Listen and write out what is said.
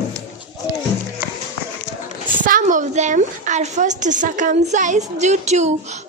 Some of them are forced to circumcise due to